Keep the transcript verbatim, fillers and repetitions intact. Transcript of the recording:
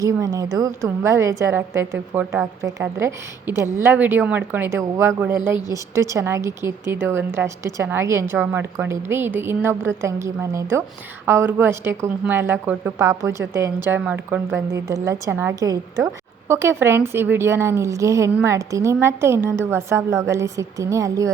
ಮನೆದು ತುಂಬ ಬೇಜಾರಾಗ್ತಾಯಿತ್ತು ಫೋಟೋ ಹಾಕಬೇಕಾದ್ರೆ. ಇದೆಲ್ಲ ವಿಡಿಯೋ ಮಾಡ್ಕೊಂಡಿದ್ದೆ. ಹೂವುಗಳೆಲ್ಲ ಎಷ್ಟು ಚೆನ್ನಾಗಿ ಕಿತ್ತಿದ್ದು ಅಂದರೆ ಅಷ್ಟು ಚೆನ್ನಾಗಿ ಎಂಜಾಯ್ ಮಾಡ್ಕೊಂಡಿದ್ವಿ. ಇದು ಇನ್ನೊಬ್ಬರು ತಂಗಿ ಮನೆದು, ಅವ್ರಿಗೂ ಅಷ್ಟೇ ಕುಂಕುಮ ಎಲ್ಲ ಕೊಟ್ಟು ಪಾಪು ಜೊತೆ ಎಂಜಾಯ್ ಮಾಡ್ಕೊಂಡು ಬಂದಿದ್ದೆಲ್ಲ ಚೆನ್ನಾಗೇ ಇತ್ತು. ಓಕೆ ಫ್ರೆಂಡ್ಸ್, ಈ ವಿಡಿಯೋ ನಾನು ಇಲ್ಲಿಗೆ ಎಂಡ್ ಮಾಡ್ತೀನಿ. ಮತ್ತೆ ಇನ್ನೊಂದು ಹೊಸ ವ್ಲಾಗಲ್ಲಿ ಸಿಗ್ತೀನಿ. ಅಲ್ಲಿ.